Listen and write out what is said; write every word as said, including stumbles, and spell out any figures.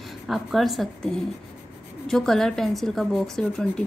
आप कर सकते हैं। जो कलर पेंसिल का बॉक्स है वो ट्वेंटी।